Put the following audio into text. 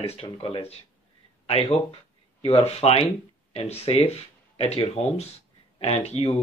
Milestone College. I hope you are fine and safe at your homes and you